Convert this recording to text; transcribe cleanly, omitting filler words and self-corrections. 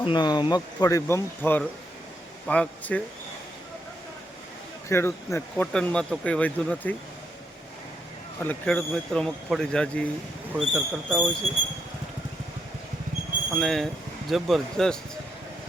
અને મગફળી બમ્પર પાક છે. ખેડૂતને કોટનમાં તો કંઈ વધ્યું નથી, એટલે ખેડૂત મિત્રો મગફળી જાજી વાવેતર કરતા હોય છે અને જબરજસ્ત.